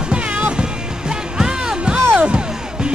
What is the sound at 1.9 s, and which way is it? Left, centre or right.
Music, right.